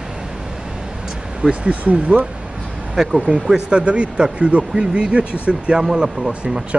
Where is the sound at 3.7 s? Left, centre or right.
Right.